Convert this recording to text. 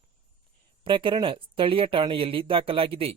ಪ್ರಕರಣ ಸ್ಥಳೀಯ ಠಾಣೆಯಲ್ಲಿ ದಾಖಲಾಗಿದೆ.